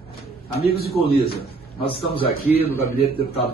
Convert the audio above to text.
Amigos de Colniza, nós estamos aqui no gabinete do deputado